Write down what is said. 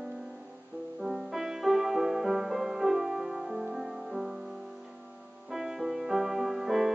(no speech)